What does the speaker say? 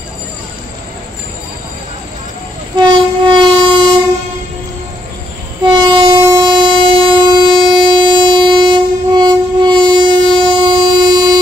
(no speech)